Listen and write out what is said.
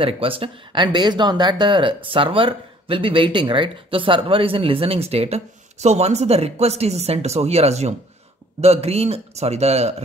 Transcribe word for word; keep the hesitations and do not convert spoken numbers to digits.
The request, and based on that the server will be waiting, right? The server is in listening state. So once the request is sent, so here assume the green, sorry, the